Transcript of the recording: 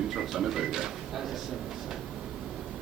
Trucks on it, yeah. As a single.